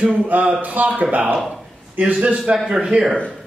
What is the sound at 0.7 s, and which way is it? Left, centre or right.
A man's voice, right.